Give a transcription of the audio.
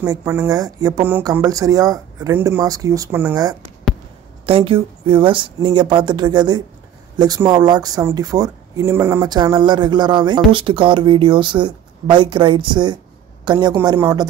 Make பண்ணுங்கள். எப்பவும் கம்பல்சரியாக 2 மாஸ்க் யூஸ் பண்ணுங்கள். Thank you viewers. நீங்கள் பார்த்துட்ருக்கிறது லெக்ஸ்மா vlog 74. இனிமேல் நம்ம சேனலில் ரெகுலராகவே post car videos, bike rides, Kanyakumari மாவட்டத்தில்.